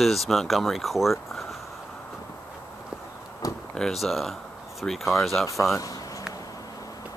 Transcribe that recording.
This is Montgomery Court. There's three cars out front.